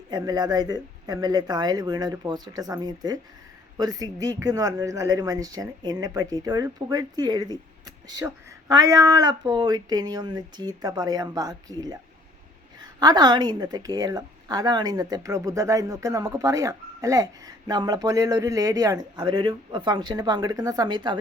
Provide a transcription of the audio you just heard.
MLA, അതായത് MLA താഴെ വീണ ഒരു പോസ്റ്റ് ഇട്ട സമയത്ത് ഒരു സിദ്ദീഖ് എന്ന് പറഞ്ഞൊരു നല്ലൊരു മനുഷ്യൻ എന്നെ പറ്റിയിട്ട് ഒരു പുകഴ്ത്തി എഴുതി. പക്ഷോ അയാളെ പോയിട്ട് ഇനിയൊന്ന് ചീത്ത പറയാൻ ബാക്കിയില്ല. അതാണ് ഇന്നത്തെ കേരളം, അതാണ് ഇന്നത്തെ പ്രബുദ്ധത എന്നൊക്കെ നമുക്ക് പറയാം, അല്ലേ? നമ്മളെ പോലെയുള്ള ഒരു ലേഡിയാണ്. അവരൊരു ഫംഗ്ഷന് പങ്കെടുക്കുന്ന സമയത്ത് അവർ.